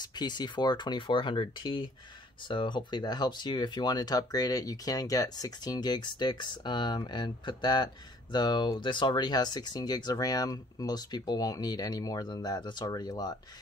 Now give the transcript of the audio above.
PC4 2400T. So hopefully that helps you. If you wanted to upgrade it, you can get 16 gig sticks and put that. Though this already has 16 gigs of RAM, most people won't need any more than that. That's already a lot.